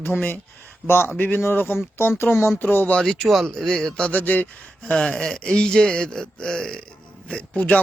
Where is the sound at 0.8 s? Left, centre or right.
Left.